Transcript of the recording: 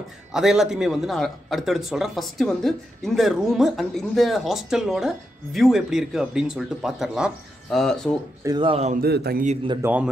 அதை எல்லாத்தையுமே வந்து நான் அடுத்தடுத்து சொல்கிறேன். ஃபஸ்ட்டு வந்து இந்த ரூமு அண்ட் இந்த ஹாஸ்டலோட வியூ எப்படி இருக்குது அப்படின்னு சொல்லிட்டு பார்த்துடலாம். ஸோ இதுதான் நான் வந்து தங்கியிருந்த டாமு.